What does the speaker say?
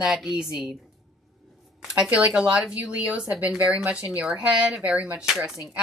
That easy. I feel like a lot of you Leos have been very much in your head, very much stressing